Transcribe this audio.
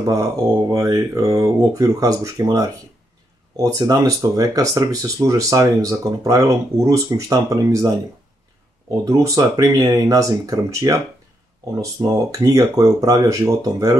U okviru Habsburške monarhije. Od 17. veka Srbi se služe Savinim zakonopravilom u ruskim štampanim izdanjima. Od Rusa je primljen i naziv Krmčija, odnosno knjiga koja upravlja životom.